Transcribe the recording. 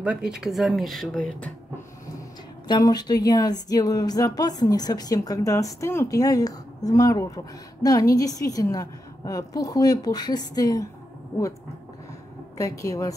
Бабечка замешивает. Потому что я сделаю в запас, не совсем когда остынут, я их заморожу. Да, они действительно пухлые, пушистые. Вот такие.